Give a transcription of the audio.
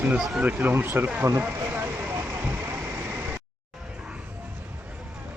Buradaki dolmuşları kullanıp.